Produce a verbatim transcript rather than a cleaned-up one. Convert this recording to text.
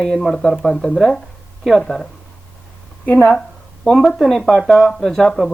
ಏನು ಮಾಡ್ತಾರಪ್ಪ ಅಂತಂದ್ರೆ ಕೇಳ್ತಾರೆ. ಇನ್ನು ಒಂಬತ್ತನೇ ಪಾಠ ಪ್ರಜಾಪ್ರಭುತ್ವ.